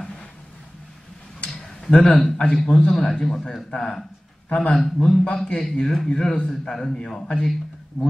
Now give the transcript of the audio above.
너는 아직 본성을 알지 못하였다. 다만 문 밖에 이르렀을 따름이요 아직 문